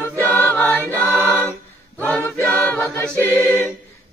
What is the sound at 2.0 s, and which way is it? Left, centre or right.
Choir, centre.